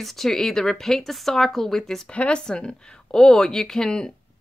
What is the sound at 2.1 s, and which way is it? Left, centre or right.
Speech, left.